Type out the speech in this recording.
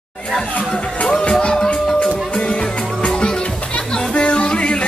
Bébé, oublie.